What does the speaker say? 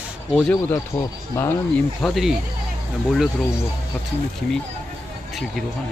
어제보다 더 많은 인파들이 몰려 들어온 것 같은 느낌이 들기도 하네요.